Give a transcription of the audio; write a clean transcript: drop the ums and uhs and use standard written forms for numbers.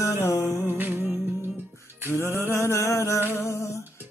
Da-da-da-da-da.